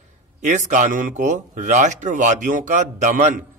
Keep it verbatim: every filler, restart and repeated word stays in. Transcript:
इस कानून को राष्ट्रवादियों का दमन।